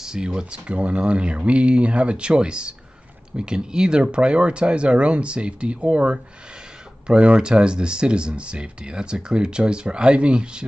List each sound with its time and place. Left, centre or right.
0.0 s speech: centre